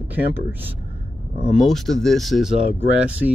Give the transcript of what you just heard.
Campers. Most of this is grassy.